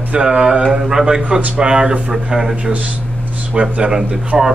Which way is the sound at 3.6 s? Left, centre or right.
Right.